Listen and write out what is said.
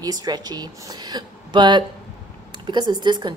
stretchy, but because it's discontinued.